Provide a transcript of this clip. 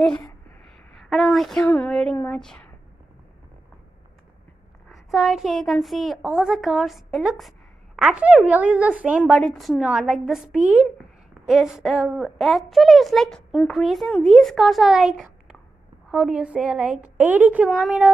I don't like him waiting much. So right here you can see all the cars. It looks actually really the same, but it's not. Like the speed is actually it's like increasing. These cars are like, how do you say, like 80 kilometers.